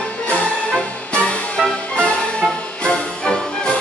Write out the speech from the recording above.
(no speech)